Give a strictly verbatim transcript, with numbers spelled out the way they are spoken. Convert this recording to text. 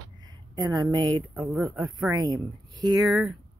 And I made a little a frame here.